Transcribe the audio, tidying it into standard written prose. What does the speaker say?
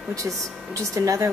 which is just another